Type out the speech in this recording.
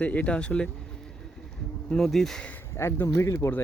এটা আসলে নদীর একদম মিডিল পর্যায়ে।